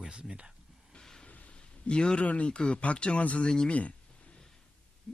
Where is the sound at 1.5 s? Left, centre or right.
Left.